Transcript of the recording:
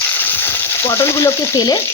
পটলগুলোকে ফেলে।